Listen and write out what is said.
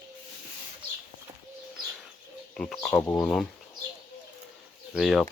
Dut kabuğunun ve.